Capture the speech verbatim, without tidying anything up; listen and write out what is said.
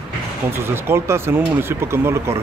Con sus escoltas en un municipio que no le corresponde.